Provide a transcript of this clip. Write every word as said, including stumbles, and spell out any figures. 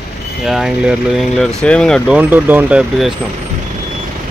యాంగ్లర్లు angler same ఇంకా Dhone to Dhone type చేసినాం.